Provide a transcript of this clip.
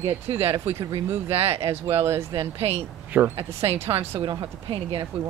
Get to that, if we could remove that as well as then paint at the same time, so we don't have to paint again if we